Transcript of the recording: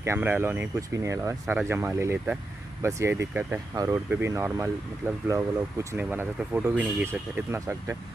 Camera allow नहीं, कुछ भी नहीं अलाउ है, सारा जमा ले लेता है, बस यही दिक्कत है। और रोड पे भी नॉर्मल मतलब व्लॉग व्लॉग कुछ नहीं बना सकते, फ़ोटो भी नहीं खींच सकते, इतना सख्त है।